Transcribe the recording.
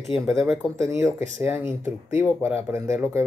Aquí, en vez de ver contenido que sean instructivos para aprender lo que